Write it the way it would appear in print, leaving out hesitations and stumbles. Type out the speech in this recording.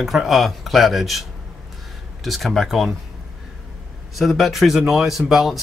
CloudEdge. Just come back on. So the batteries are nice and balanced.